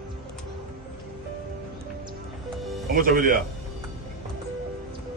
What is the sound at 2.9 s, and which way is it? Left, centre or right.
Speech, right.